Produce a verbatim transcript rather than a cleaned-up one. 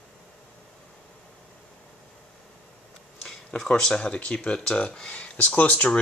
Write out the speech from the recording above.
And of course, I had to keep it uh, as close to